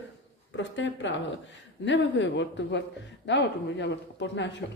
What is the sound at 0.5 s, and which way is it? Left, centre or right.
Speech, left.